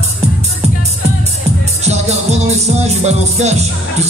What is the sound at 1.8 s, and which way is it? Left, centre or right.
Music, right.